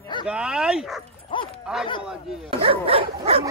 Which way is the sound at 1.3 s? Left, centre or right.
Centre.